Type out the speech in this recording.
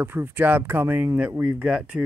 Waterproof job coming that we've got to